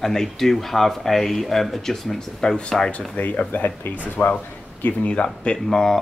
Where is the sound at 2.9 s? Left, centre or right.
Left.